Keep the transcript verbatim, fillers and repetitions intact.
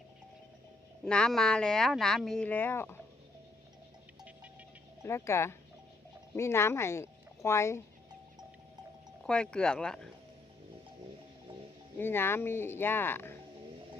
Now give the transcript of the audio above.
น้ำมาแล้ว น้ำมีแล้ว แล้วก็ มีน้ำให้ควาย ควายเกือกละ มีน้ำมีหญ้า